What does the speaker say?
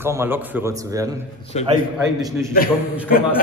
Traum, mal Lokführer zu werden. Eigentlich nicht. Ich komme aus